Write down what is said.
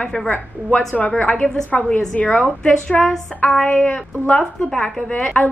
My favorite whatsoever. I give this probably a 0. This dress, I loved the back of it. I